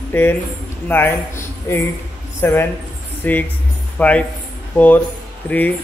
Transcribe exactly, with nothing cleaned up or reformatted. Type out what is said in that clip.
Ten, nine, eight, seven, six, five, four, three.